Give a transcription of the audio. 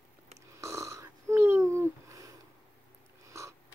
Me.